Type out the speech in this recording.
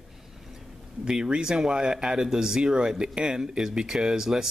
The reason why I added the 0 at the end is because let's